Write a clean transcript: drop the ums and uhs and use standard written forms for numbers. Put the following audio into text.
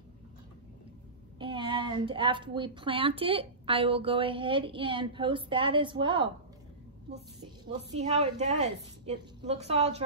And after we plant it, I will go ahead and post that as well. We'll see how it does. It looks all dry.